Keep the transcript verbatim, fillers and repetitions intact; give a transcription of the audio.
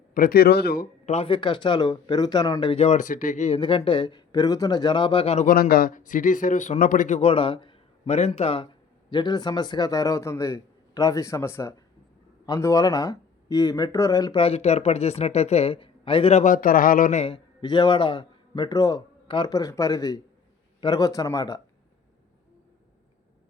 ప్రతిరోజు ట్రాఫిక్ కష్టాలు పెరుగుతూనే ఉండే విజయవాడ సిటీకి. ఎందుకంటే పెరుగుతున్న జనాభాకు అనుగుణంగా సిటీ సర్వీస్ ఉన్నప్పటికీ కూడా మరింత జటిల సమస్యగా తయారవుతుంది ట్రాఫిక్ సమస్య. అందువలన ఈ metro rail project ఏర్పాటు చేసినట్టయితే హైదరాబాద్ తరహాలోనే విజయవాడ మెట్రో కార్పొరేషన్ పరిధి పెరగవచ్చు అన్నమాట.